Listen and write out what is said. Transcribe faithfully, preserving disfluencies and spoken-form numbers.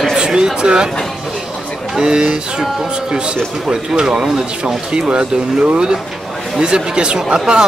Tout de suite. Et je pense que c'est à peu près tout. Alors là, on a différents tris, voilà, download, les applications à part.